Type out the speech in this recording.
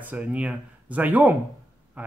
Не заем, а